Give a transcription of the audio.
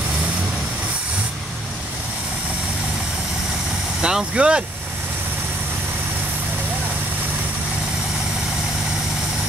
Sounds good.